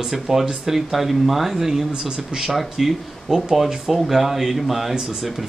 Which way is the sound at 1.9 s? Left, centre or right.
Right.